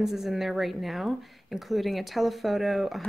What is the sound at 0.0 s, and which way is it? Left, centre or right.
Speech, centre.